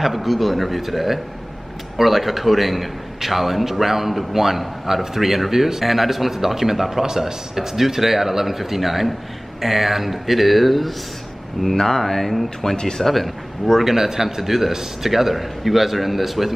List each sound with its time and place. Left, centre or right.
0.0 s a man's voice: centre
11.7 s speech: centre
12.7 s speech: left
13.0 s a man's voice: centre
13.7 s a man's voice: centre